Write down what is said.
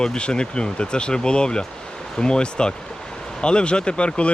Більше не клюнути. Це ж риболовля, тому ось так. Але вже тепер, коли